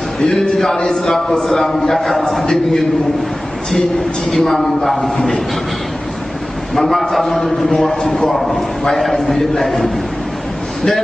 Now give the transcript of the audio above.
Yonent bi alayhi salaatu wasalaam, yaakaar na sax dégg ngeen ko ci imaam yu baax yi fi nekk. Man maa tànn di ma wax ci koor bi, waaye xadis bi lépp laay indi.